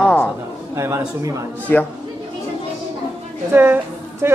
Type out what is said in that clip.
啊。哎，完了输密码。行。这个。